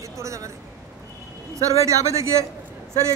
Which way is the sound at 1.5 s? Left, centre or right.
Right.